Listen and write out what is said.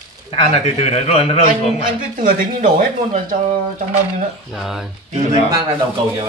Ăn là từ từ nó rơi xuống. Anh cứ thừa tính đổ hết luôn vào cho trong mâm nữa. Rồi. Từ từ mang ra đầu cầu nhà.